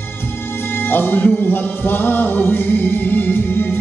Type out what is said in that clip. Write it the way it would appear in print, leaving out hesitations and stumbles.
Ang luhat pawis.